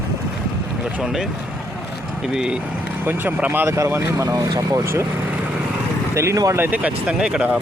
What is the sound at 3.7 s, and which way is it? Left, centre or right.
Speech, right.